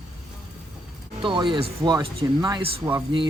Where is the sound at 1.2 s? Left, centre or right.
Centre.